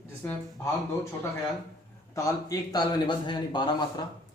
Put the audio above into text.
जिसमें भाग 2 छोटा ख्याल, ताल एक ताल में निबद्ध है यानी 12 मात्रा।